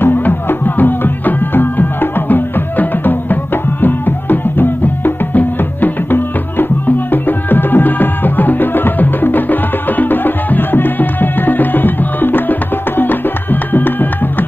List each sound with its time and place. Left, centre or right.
0.0 s music: left